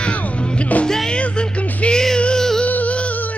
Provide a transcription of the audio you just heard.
Been dazed and confused.